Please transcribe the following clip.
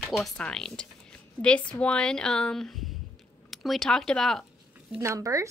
Equal signed. This one, we talked about numbers.